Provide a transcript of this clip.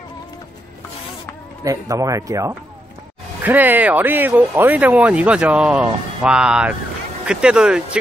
네, 넘어갈게요. 그래, 어린이대공원 이거죠. 와, 그때도.